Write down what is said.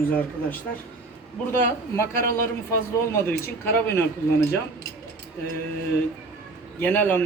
Arkadaşlar. Burada makaralarım fazla olmadığı için karabina kullanacağım. Genel